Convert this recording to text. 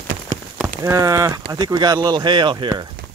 Yeah, I think we got a little hail here.